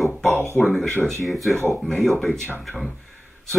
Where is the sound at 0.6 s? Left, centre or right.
Centre.